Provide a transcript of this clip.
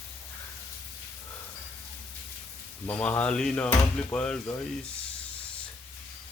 Mamahalin na amplifier, guys.